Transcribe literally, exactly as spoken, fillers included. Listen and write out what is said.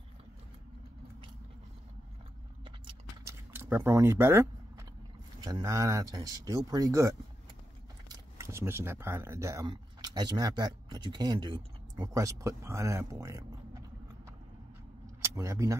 Pepperoni's better. It's a nine out of ten. Still pretty good. It's missing that pineapple. That um. As a matter of fact, what you can do, request put pineapple in it. Wouldn't that be nice?